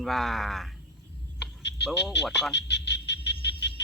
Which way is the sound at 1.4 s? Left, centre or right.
Left.